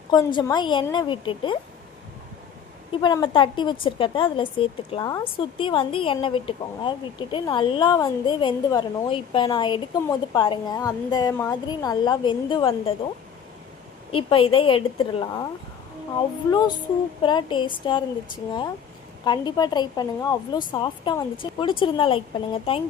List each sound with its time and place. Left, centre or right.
0.1 s a woman's voice: centre
2.9 s a woman's voice: centre
14.1 s a woman's voice: left
16.5 s a woman's voice: centre
19.2 s a woman's voice: centre